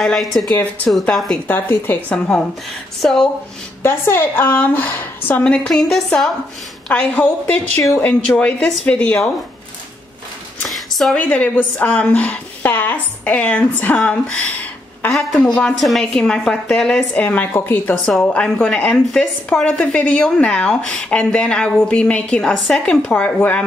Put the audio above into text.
I like to give to Tati. Tati takes them home. So that's it. So I'm going to clean this up. I hope that you enjoyed this video. Sorry that it was fast, and I have to move on to making my pasteles and my coquito. So I'm going to end this part of the video now, and then I will be making a second part where I'm